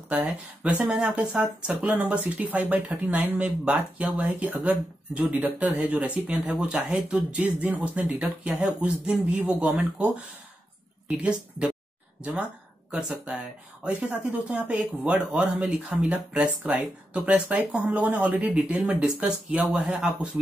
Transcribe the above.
सकता है। वैसे मैंने आपके साथ सर्कुलर नंबर 65/39 में बात किया हुआ है कि अगर जो डिडक्टर है, जो रेसिपिएंट है, वो चाहे तो जिस दिन उसने डिडक्ट किया है उस दिन भी वो गवर्नमेंट को टीडीएस जमा कर सकता है। और इसके साथ ही दोस्तों यहाँ पे एक वर्ड और हमें लिखा मिला प्रेस्क्राइब। तो प्रेस्क्राइब को हम लोगों ने ऑलरेडी डिटेल में डिस्कस किया हुआ है, आप उस